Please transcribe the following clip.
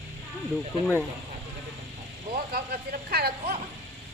ดูคุณแม่ บอกเขาก็สิรำคาญแล้วโอ้